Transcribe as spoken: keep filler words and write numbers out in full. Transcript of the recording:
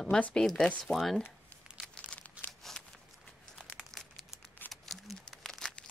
It must be this one.